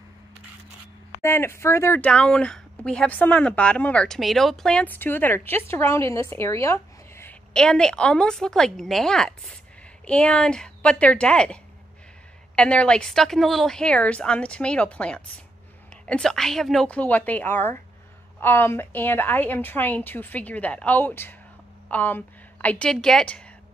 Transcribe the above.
Then further down, we have some on the bottom of our tomato plants too that are just around in this area, and they almost look like gnats, but they're dead. And they're like stuck in the little hairs on the tomato plants. And so I have no clue what they are. And I am trying to figure that out. I did get